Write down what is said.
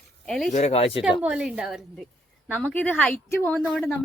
ഇല ഇതുവരെ കായ്ച്ചിട്ടില്ല. ഇഷ്ടം പോലെ ഉണ്ടാവാറുണ്ട്. നമുക്കിത് ഹൈറ്റ് പോകുന്നതുകൊണ്ട് നമ്മൾ.